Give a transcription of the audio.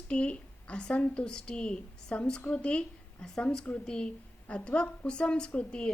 ಅಸಂತುಷ್ಟಿ, ಸಂಸ್ಕೃತಿ, ಅಸಂಸ್ಕೃತಿ ಅಥವಾ ಕುಸಂಸ್ಕೃತಿ.